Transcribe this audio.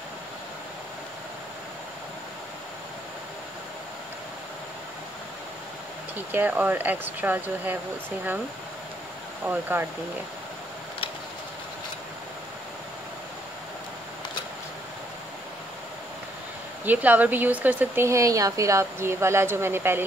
ठीक है, और एक्स्ट्रा जो है वो उसे हम और काट देंगे। ये फ्लावर भी यूज़ कर सकते हैं या फिर आप ये वाला जो मैंने पहले